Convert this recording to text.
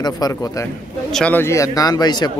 फ़र्क होता है। चलो जी अदनान भाई से।